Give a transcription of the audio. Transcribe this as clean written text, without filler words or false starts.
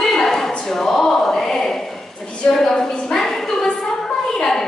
맡았죠. 네. 자, 비주얼은 명품이지만 행동은 쌈마이라는.